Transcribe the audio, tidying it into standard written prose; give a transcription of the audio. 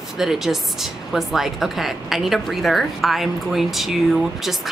That it just was like, okay, I need a breather. I'm going to just